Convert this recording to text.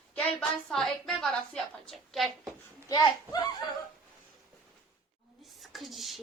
Gel ben sana ekmek arası yapacağım. Gel. Gel. Ne sıkıcı şey.